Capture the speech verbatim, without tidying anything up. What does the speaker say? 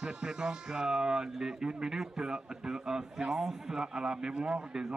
C'était donc euh, les une minute de euh, silence à la mémoire des.